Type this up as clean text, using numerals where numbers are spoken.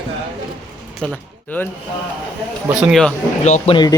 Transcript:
चला चल बसून घ्या, ब्लॉग पण एडिटिंग.